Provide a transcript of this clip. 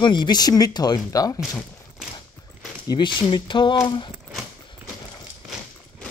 이건 210m입니다. 210m.